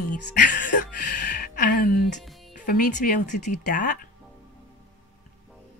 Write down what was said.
And for me to be able to do that,